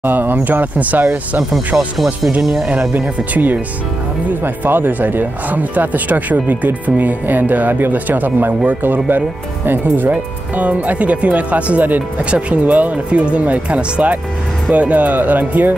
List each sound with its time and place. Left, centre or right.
0.0 s speech: right
2.4 s speech: centre
4.3 s speech: right
10.1 s speech: right